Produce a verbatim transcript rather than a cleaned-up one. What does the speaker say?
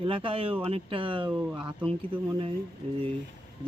এলাকায় অনেকটা আতঙ্কিত মনে হয়।